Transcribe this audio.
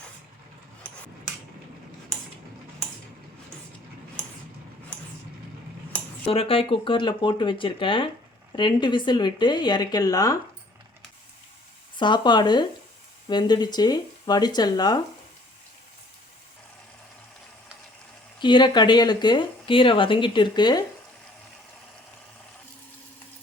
சுரக்காய் குக்கரில் போட்டு வச்சுருக்கேன். 2 விசில் விட்டு இறக்கிடலாம். சாப்பாடு வெந்துடுச்சு, வடிச்சிடலாம். கீரை கடையலுக்கு கீரை வதங்கிட்டு இருக்கு.